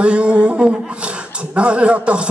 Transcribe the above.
Chaynallataq.